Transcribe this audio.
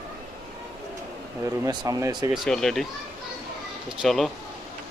রুমের সামনে এসে গেছি অলরেডি। তো চলো।